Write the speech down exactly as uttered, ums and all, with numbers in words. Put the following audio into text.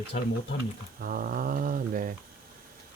잘 못합니다. 아, 네.